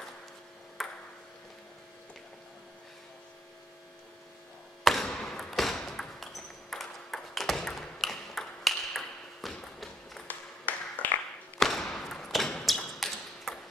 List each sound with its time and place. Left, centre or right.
0.8 s ping: centre
4.8 s basketball bounce: centre
10.2 s a sound: centre
11.6 s tap: centre